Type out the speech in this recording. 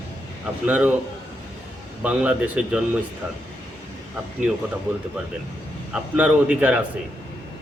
আপনারও বাংলাদেশের জন্মস্থান, আপনিও কথা বলতে পারবেন, আপনারও অধিকার আছে।